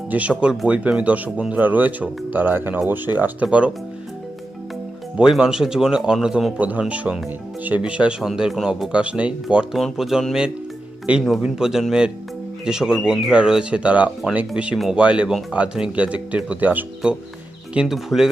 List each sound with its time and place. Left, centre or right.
0.1 s speech: centre
5.1 s speech: centre
6.6 s speech: centre
8.9 s speech: centre
9.7 s speech: centre